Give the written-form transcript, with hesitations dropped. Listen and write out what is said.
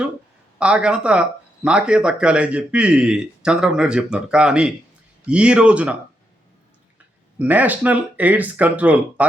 ఆ ఘనత నాకే దక్కాలి అని చెప్పి చంద్రబాబు నాయుడు చెప్తున్నారు. కానీ ఈ రోజున national AIDS control